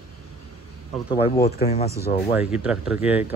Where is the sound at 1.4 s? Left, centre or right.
Centre.